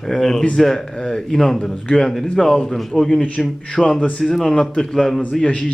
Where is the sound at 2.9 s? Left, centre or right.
Centre.